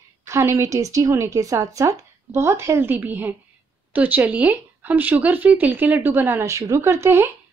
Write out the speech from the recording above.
खाने में टेस्टी होने के साथ साथ बहुत हेल्दी भी हैं। तो चलिए हम शुगर फ्री तिल के लड्डू बनाना शुरू करते हैं।